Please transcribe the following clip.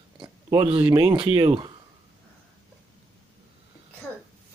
What does he mean to you?